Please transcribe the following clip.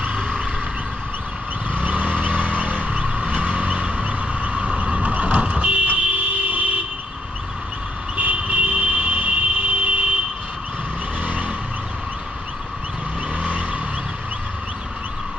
(no speech)